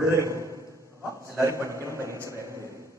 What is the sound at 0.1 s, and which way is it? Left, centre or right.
A man's voice, right.